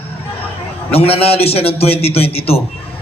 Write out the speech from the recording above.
Nung nanalo siya ng 2022.